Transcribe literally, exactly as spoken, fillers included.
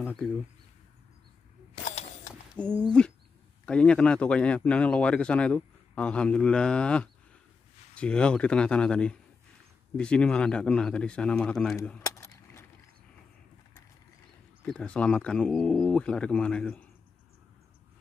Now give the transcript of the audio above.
Lagi tuh. Wih, kayaknya kena tuh, kayaknya benangnya lari ke sana itu. Alhamdulillah. Jauh di tengah tanah tadi. Di sini malah enggak kena, tadi sana malah kena itu. Kita selamatkan. Uh, lari kemana itu?